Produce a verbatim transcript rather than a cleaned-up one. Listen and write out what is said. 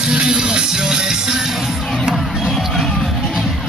Negocio de.